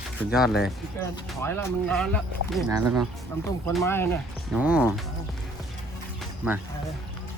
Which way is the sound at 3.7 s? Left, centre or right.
Centre.